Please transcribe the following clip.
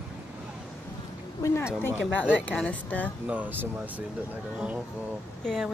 We're not thinking about that kind of stuff. No, somebody said look like a long fall. Yeah.